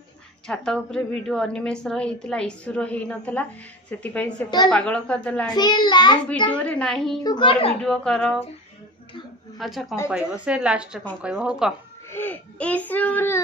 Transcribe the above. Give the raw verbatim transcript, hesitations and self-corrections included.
ଛାତ ଉପରେ ଭିଡ଼ିଓ ଅନିମେଷର ହେଇଥିଲା, ଇସୁର ହେଇନଥିଲା, ସେଥିପାଇଁ ସେ ପୁରା ପାଗଳ କରିଦେଲାଣି, ମୁଁ ଭିଡ଼ିଓରେ ନାହିଁ, ମୋର ଭିଡ଼ିଓ କର। ଆଚ୍ଛା, କ'ଣ କହିବ ସେ ଲାଷ୍ଟରେ? କ'ଣ କହିବ? ହଉ କହ। ଇସୁ।